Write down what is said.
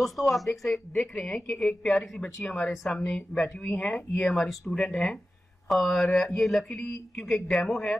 दोस्तों, आप देख रहे हैं कि एक प्यारी सी बच्ची हमारे सामने बैठी हुई हैं। ये हमारी स्टूडेंट हैं और ये लकीली क्योंकि एक डेमो है।